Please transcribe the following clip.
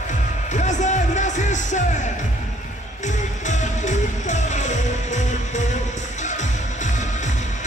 Razem, raz jeszcze!